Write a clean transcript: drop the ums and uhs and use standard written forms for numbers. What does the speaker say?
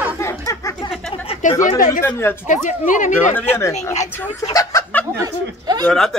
¿Qué siente? Mire, mire. ¿De dónde viene? Espérate.